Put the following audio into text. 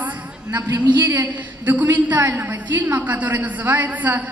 На премьере документального фильма, который называется.